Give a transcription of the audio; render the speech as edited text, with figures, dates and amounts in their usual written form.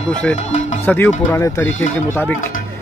से सदियों पुराने तरीके के मुताबिक।